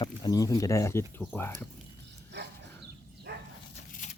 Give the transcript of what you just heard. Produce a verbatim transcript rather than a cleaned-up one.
ครับตอนนี้เพิ่งจะได้อาทิตย์กว่าๆครับ